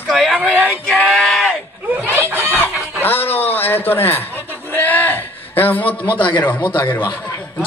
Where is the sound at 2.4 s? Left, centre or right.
Left.